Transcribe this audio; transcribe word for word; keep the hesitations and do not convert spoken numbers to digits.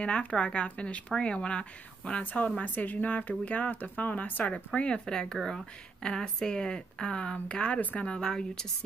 And after I got finished praying, when I when I told him, I said, you know, after we got off the phone, I started praying for that girl. And I said, um, God is gonna allow you to see.